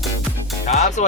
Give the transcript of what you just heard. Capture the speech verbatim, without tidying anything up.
ครับสวัส